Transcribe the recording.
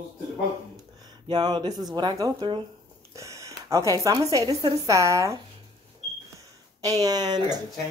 Y'all, this is what I go through. Okay, so I'm gonna set this to the side. And